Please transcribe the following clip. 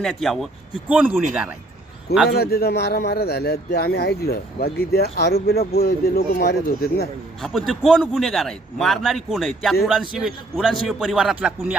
यावं की कोण गुन्हेगार आहेत. कोणाला त्याचा मारा मारा झाल्या ते आम्ही ऐकलं, बाकी त्या आरोपीला ते लोक मारत होते ना. हा, पण ते कोण गुन्हेगार आहेत, मारणारी कोण आहेत? त्यात उडानशिवे परिवारातला कुणी?